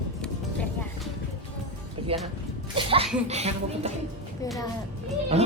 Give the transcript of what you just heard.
Perya. Perya. Saan ka pupunta? Pera. Ano?